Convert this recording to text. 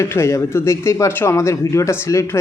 হয়ে যাবে। তো দেখতেই পারছো আমাদের ভিডিওটা সিলেক্ট হয়ে।